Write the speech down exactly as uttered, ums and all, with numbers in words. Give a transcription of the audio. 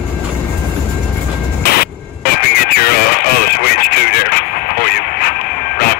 Up and get your uh, other switch too there for you. Rock.